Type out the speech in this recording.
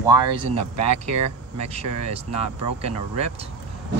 Wires in the back here, make sure it's not broken or ripped.